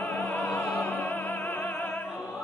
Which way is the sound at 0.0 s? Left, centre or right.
Left.